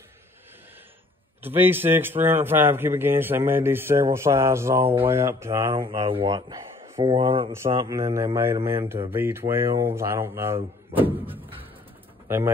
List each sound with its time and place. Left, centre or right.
1.4 s speech: centre